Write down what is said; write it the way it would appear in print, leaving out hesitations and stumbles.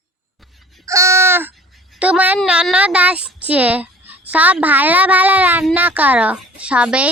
তোমার ননদ আসছে, সব ভালো ভালো রান্না করো সবেই।